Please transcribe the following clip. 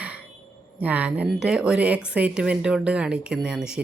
ഞാൻ എന്റെ ഒരു എക്സൈറ്റ്മെൻറ്റ് കൊണ്ട് കാണിക്കുന്നതാണ്.